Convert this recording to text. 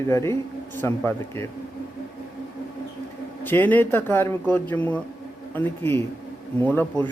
గారి సంపాదకీయం. చేనేత కార్మికోద్యమానికి మూల.